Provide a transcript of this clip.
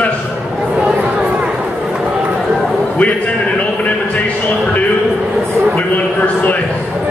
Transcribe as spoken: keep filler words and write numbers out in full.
Special. We attended an open invitational at Purdue. We won first place.